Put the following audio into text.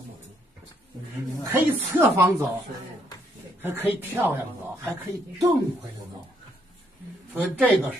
可以侧方走，还可以跳跃走，还可以蹲回来走。所以这个。